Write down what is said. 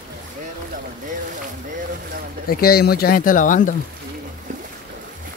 Lavanderos, lavanderos, lavanderos, lavanderos. Es que hay mucha gente lavando. Sí.